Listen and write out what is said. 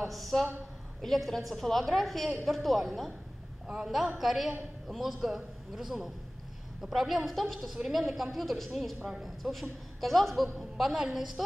С электроэнцефалографией виртуально на коре мозга грызунов. Но проблема в том, что современные компьютеры с ней не справляются. В общем, казалось бы, банальная история.